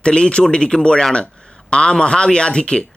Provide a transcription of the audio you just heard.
തെളിയിച്ചുകൊണ്ടിരിക്കുമ്പോഴാണ് ആ മഹാവ്യാധിക്ക്